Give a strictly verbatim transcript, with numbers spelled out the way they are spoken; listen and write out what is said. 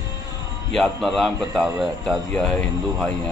ये आत्माराम का ताज़िया है, हिंदू भाई हैं।